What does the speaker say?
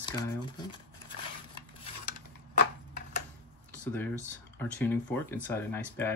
Guy open. So there's our tuning fork inside a nice bag.